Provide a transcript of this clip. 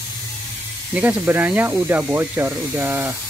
Ini kan sebenarnya udah bocor, udah.